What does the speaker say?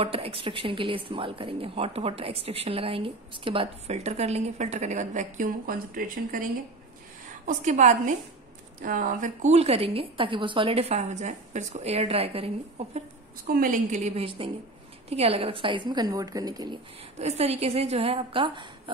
Water extraction के लिए इस्तेमाल करेंगे। Hot water extraction लगाएंगे, उसके बाद फिल्टर कर लेंगे, फिल्टर करने के बाद वैक्यूम कॉन्सेंट्रेशन करेंगे, उसके बाद में फिर कूल करेंगे ताकि वो सॉलिडिफाई हो जाए, फिर उसको एयर ड्राई करेंगे और फिर उसको मिलिंग के लिए भेज देंगे, ठीक है, अलग अलग साइज में कन्वर्ट करने के लिए। तो इस तरीके से जो है आपका।